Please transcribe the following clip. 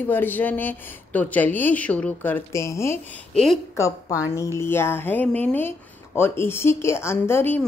Version है। तो चलिए शुरू करते हैं। 1 कप पानी लिया है मैंने और इसी के अंदर ही।